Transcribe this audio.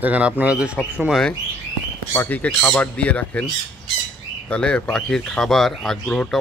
দেখেন আপনারা যে সবসময় পাখিকে খাবার দিয়ে রাখেন, তাহলে পাখির খাবার আগ্রহটা।